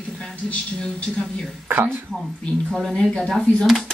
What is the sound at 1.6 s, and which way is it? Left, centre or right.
Speech, right.